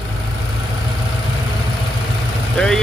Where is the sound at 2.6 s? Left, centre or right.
Centre.